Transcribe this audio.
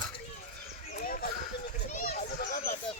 खाली बघा.